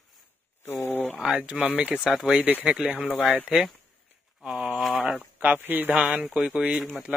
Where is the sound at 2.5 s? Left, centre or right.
Right.